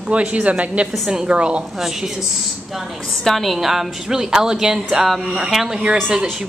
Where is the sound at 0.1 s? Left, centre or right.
Right.